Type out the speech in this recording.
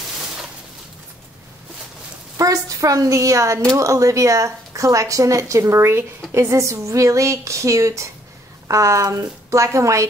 First, from the new Olivia collection at Gymboree is this really cute black and white